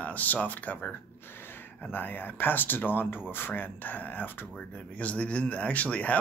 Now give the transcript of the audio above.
softcover. And I passed it on to a friend afterward because they didn't actually have